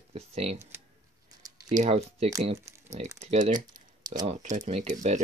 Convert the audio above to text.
The same. See how it's sticking like together? But I'll try to make it better.